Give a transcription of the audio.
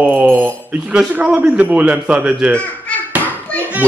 İki kaşık alabildi Buğlem sadece.